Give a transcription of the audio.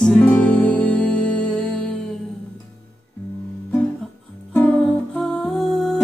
(no speech)